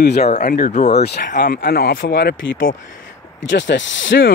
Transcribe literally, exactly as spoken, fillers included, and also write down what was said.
Our underdrawers. Um, an awful lot of people just assume.